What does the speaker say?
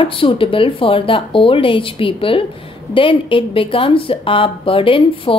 Suitable for the old age people, then it becomes a burden for.